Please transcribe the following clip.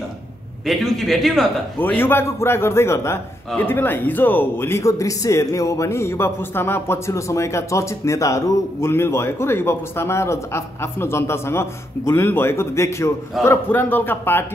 भेट्यौँ कि भेट्यौँ न त। हो, युवाको कुरा गर्दै गर्दा यति बेला हिजो होलीको दृश्य हेर्ने हो भने युवा पुस्तामा पछिल्लो समयका चर्चित नेताहरू घुलमिल भएको र युवा पुस्तामा र आफ्नो जनतासँग घुलमिल भएको त देखियो, तर पुरानो दलका पार्टी।